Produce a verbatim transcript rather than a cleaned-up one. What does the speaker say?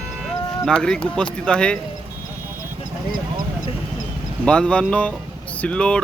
नागरिक उपस्थित आहे. बांधवांनो, सिल्लोड.